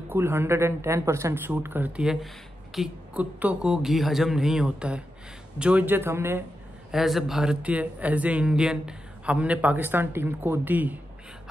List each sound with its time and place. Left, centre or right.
0.1 s speech: right
1.6 s speech: right
2.8 s speech: centre
3.2 s speech: right
3.6 s speech: centre
5.9 s speech: right
6.9 s speech: centre
7.6 s speech: right
8.5 s speech: centre; by 11.0 s right